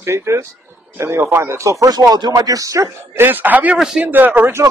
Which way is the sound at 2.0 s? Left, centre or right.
Right.